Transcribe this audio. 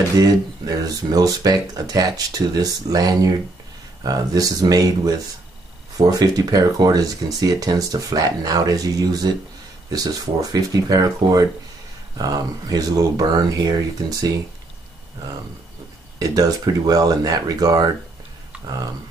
I did, there's Milspec attached to this lanyard. This is made with 450 paracord. As you can see, it tends to flatten out as you use it. This is 450 paracord. Here's a little burn here you can see. It does pretty well in that regard.